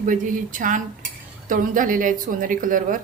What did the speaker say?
भजी ही छान तळून झालेली आहेत सोनेरी कलरवर.